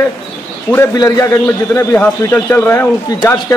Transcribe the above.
पूरे बिलरियागंज में जितने भी हॉस्पिटल चल रहे हैं उनकी जांच।